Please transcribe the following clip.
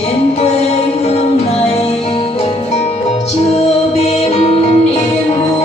Trên quê hương này chưa biết yên vui.